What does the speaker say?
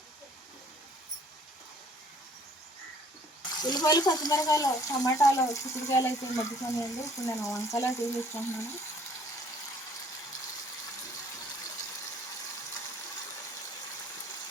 ఉల్లిపాయలు, పచ్చిమిరకాయలు, టమాటాలు, చిక్కుడుకాయలు అయితే మగ్గిపోయినాయండి. ఇప్పుడు నేను వంకాయలు తీసేసుకుంటున్నాను.